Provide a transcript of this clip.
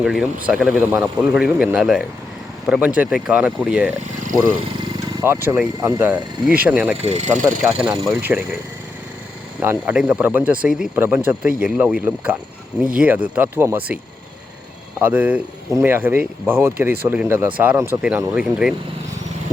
சகலவிதமான பொருள்களிலும் என்னால் பிரபஞ்சத்தை காணக்கூடிய ஒரு ஆற்றலை அந்த ஈசன் எனக்கு தந்தற்காக நான் மகிழ்ச்சி அடைகிறேன். நான் அடைந்த பிரபஞ்ச செய்தி, பிரபஞ்சத்தை எல்லா உயிரிலும் காண், நீயே அது தத்துவமசி. அது உண்மையாகவே பகவத்கீதை சொல்லுகின்ற அந்த சாராம்சத்தை நான் உரைகின்றேன்.